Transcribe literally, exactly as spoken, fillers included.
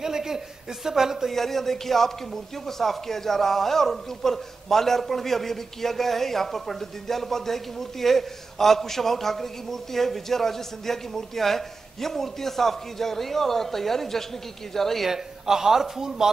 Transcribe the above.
लेकिन इससे पहले तैयारियां देखिए, आपकी मूर्तियों को साफ किया जा रहा है और उनके ऊपर माल्यार्पण भी अभी अभी किया गया है। यहाँ पर पंडित दीनदयाल उपाध्याय की मूर्ति है, कुशाभाऊ ठाकरे की मूर्ति है, विजय राजे सिंधिया की मूर्तियां हैं। ये मूर्तियां साफ की जा रही हैं और तैयारी जश्न की की जा रही है। हार फूल माला।